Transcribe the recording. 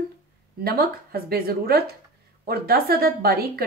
नमक हस्बे ज़रूरत और 10 अदद बारीक।